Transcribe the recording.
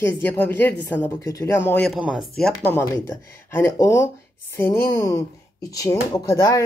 Yapabilirdi sana bu kötülüğü ama o yapamazdı. Yapmamalıydı. Hani o senin için o kadar.